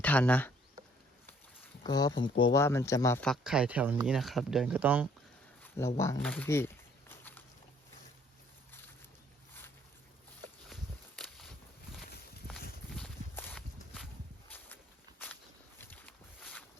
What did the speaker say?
ทันนะ ก็ผมกลัวว่ามันจะมาฟักไข่แถวนี้นะครับ เดินก็ต้อง ระวังนะพี่ๆ